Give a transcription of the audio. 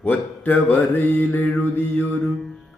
ഒറ്റ വരയിലെഴുതിയൊരു.